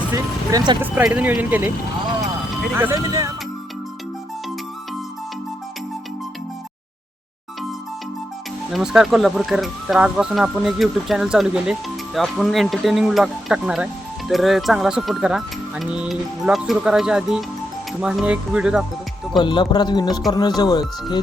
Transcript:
प्रेमसाठी स्प्राईटचं नियोजन केले. नमस्कार कोल्हापूरकर, तर आजपासून आपण एक यूट्यूब चॅनल चालू केले, तर आपण एंटरटेनिंग व्लॉग टाकणार आहे, तर चांगला सपोर्ट करा. आणि व्लॉग सुरू करायच्या आधी तुम्हाला एक व्हिडिओ दाखवतो. कोल्हापुरात व्हीनस कॉर्नर जवळच हे.